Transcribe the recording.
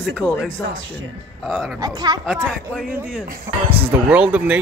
Physical exhaustion. I don't know. Attacked by Indians. This is the world of nature.